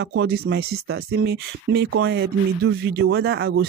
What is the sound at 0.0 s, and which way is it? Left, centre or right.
Speech, right.